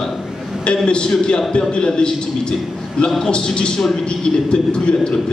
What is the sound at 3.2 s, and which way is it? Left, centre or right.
A man's voice, left.